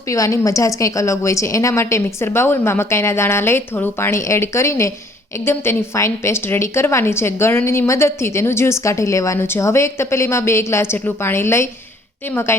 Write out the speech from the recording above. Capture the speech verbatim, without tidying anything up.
પીવાની મજા જ કંઈક અલગ હોય છે. એના માટે મિક્સર બાઉલમાં મકાઈના દાણા લઈ થોડું પાણી એડ કરીને એકદમ તેની fine paste ready કરવાની છે. ગળણીની મદદથી તેનું જ્યુસ કાઢી લેવાનું છે. હવે એક તપેલીમાં બે ગ્લાસ જેટલું પાણી લઈ તે મકાઈ.